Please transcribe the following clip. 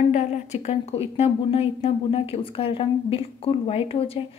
डाला, चिकन को इतना भुना, इतना भुना कि उसका रंग बिल्कुल वाइट हो जाए।